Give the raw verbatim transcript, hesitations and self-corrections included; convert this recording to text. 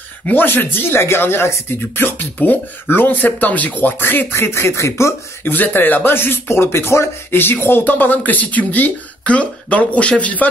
Moi je dis, la guerre en Irak c'était du pur pipeau. Le onze septembre j'y crois très très très très peu. Et vous êtes allé là-bas juste pour le pétrole. Et j'y crois autant par exemple que si tu me dis que dans le prochain FIFA,